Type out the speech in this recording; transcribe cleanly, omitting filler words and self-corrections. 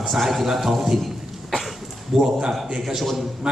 ซ้ายคือรัฐท้องถิ่น บวกกับเอกชน